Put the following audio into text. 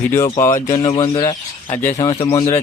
Video পাওয়ার জন্য বন্ধুরা। আর যে সমস্ত বন্ধুরা